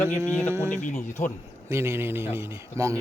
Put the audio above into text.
รื่อง FE ตระกูล FE นี่สิทน นี่ นี่ นี่ มอง